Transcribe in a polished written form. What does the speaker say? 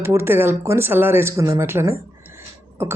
పూర్తిగా కలుపుకొని చల్లారేసుకుందాం. అట్లనే ఒక.